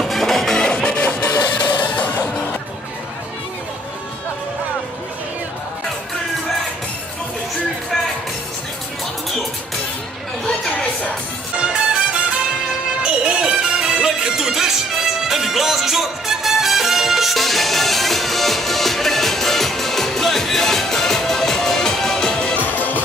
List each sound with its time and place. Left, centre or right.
0.0 s music: centre; by 2.2 s left
13.0 s music: centre
22.6 s music: left